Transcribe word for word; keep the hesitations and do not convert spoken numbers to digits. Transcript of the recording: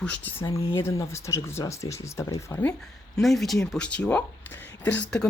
Puścić co najmniej jeden nowy stożek wzrostu, jeśli jest w dobrej formie. No i widzimy, puściło. I teraz od tego